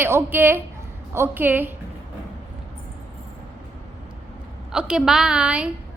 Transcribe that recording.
Okay, okay, okay, bye.